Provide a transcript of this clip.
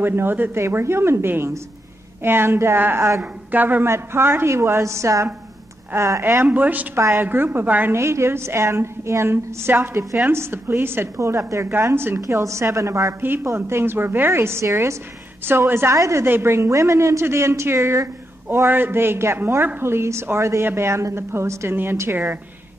Would know that they were human beings. And a government party was ambushed by a group of our natives, and in self-defense, the police had pulled up their guns and killed 7 of our people, and things were very serious. So it was either they bring women into the interior, or they get more police, or they abandon the post in the interior.